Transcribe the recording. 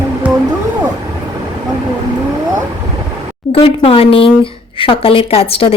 Good morning. সকালের কাজটা।